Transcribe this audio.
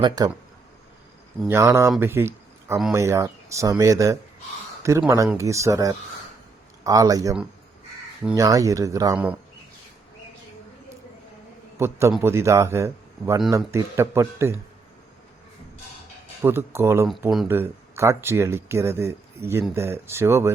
வணக்கம். ஞானாம்பிகை அம்மையார் சமேத திருமணங்கீஸ்வரர் ஆலயம், ஞாயிறு கிராமம். புத்தம் புதிதாக வண்ணம் தீட்டப்பட்டு புதுக்கோலம் பூண்டு காட்சியளிக்கிறது இந்த.